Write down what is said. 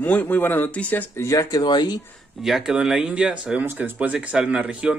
Muy, muy buenas noticias, ya quedó ahí, ya quedó en la India. Sabemos que después de que sale una región,